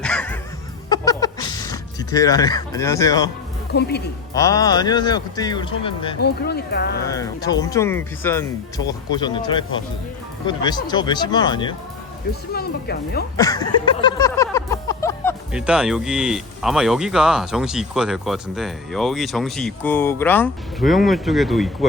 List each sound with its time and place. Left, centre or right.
0.0 s music: centre
0.9 s a sound: centre
3.7 s speech: left
4.4 s speech: centre
6.2 s speech: left
7.1 s speech: centre
12.3 s speech: left
13.3 s music: centre